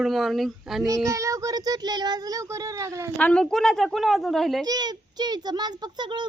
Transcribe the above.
Good morning. आणि मी काय लवकरच उठलेले, माझं लवकर लागलं. आणि मग कुणाच्या कुणा वाजून राहिले? चिवीचं माझं फक्त सगळं.